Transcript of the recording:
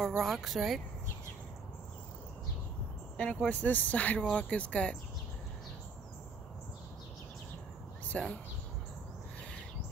Rocks, right? And of course this sidewalk is cut. So.